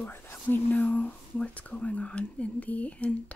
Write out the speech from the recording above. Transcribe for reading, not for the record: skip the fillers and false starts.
That we know what's going on in the entire.